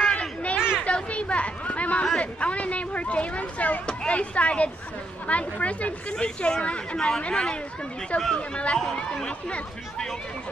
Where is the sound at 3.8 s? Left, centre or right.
Left.